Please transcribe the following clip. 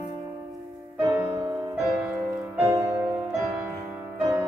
(no speech)